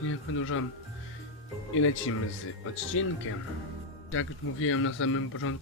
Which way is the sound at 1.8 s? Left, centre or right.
Left.